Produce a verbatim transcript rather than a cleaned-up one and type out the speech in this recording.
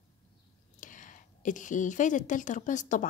الفايدة الثالثة رباس طبعا.